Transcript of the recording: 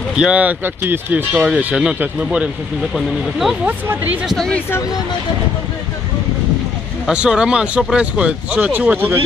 Я активист Киевского вечера, ну, то есть мы боремся с незаконными застройками. Ну вот, смотрите, что происходит. А что, Роман, что происходит? Чего тебя?